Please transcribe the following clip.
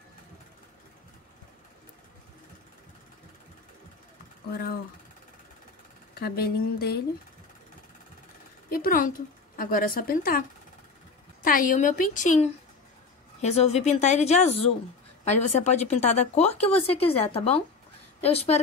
Agora, ó, cabelinho dele. E pronto. Agora é só pintar. Tá aí o meu pintinho. Resolvi pintar ele de azul. Mas você pode pintar da cor que você quiser, tá bom? Eu espero